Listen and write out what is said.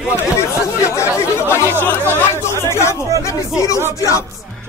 Let me see those jabs.